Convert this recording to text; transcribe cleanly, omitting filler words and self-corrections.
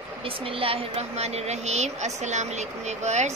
बिस्मिल्लाहिर्रहमानिर्रहीम। अस्सलाम वालेकुम व्यूअर्स।